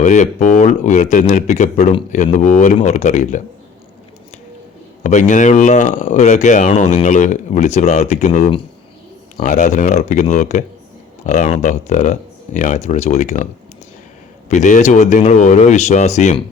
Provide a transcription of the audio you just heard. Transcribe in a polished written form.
അവർ എപ്പോൾ ഉയർത്തെഴുന്നേൽപ്പിക്കപ്പെടും എന്ന് പോലും അവർക്കറിയില്ല. അപ്പോൾ ഇങ്ങനെയുള്ളവരൊക്കെയാണോ നിങ്ങൾ വിളിച്ച് പ്രാർത്ഥിക്കുന്നതും ആരാധനകൾ അർപ്പിക്കുന്നതൊക്കെ? അതാണ് അല്ലാഹു തആല ഈ ആയത്തിലൂടെ ചോദിക്കുന്നത്. അപ്പോൾ ഇതേ ചോദ്യങ്ങൾ ഓരോ വിശ്വാസിയും